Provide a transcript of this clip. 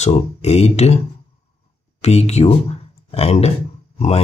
So 8 PQ and